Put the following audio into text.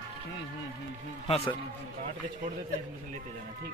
हाँ सर। काट के छोड़ देते हैं, इसमें से लेते जाना, ठीक।